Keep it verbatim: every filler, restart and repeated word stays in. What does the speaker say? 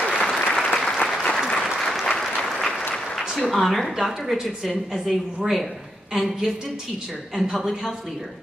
To honor Doctor Richardson as a rare and gifted teacher and public health leader.